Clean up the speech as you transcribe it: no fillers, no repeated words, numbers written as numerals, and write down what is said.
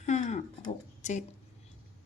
5 6 7